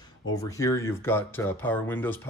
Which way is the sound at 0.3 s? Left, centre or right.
Centre.